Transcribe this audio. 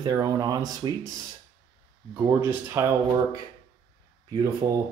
Their own en suites, gorgeous tile work, beautiful.